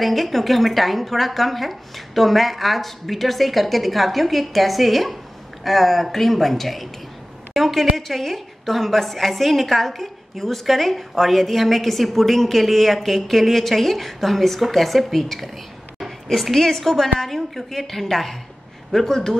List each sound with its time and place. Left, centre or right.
0.0 s a woman's voice: centre